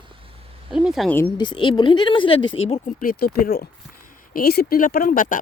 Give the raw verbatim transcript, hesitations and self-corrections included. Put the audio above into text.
Alam mo sangin, disabled. Hindi naman sila disabled, kumpleto, pero yung isip nila parang bata.